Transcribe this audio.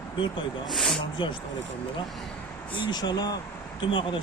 4 ayda kanalımızı açtık reklamlara. İnşallah tüm arkadaşlar.